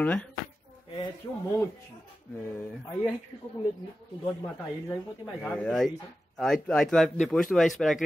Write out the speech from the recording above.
Né? É, tinha um monte. É. Aí a gente ficou com medo, com dó de matar eles, aí eu botei mais água e deixei, sabe? Aí tu vai, depois tu vai esperar.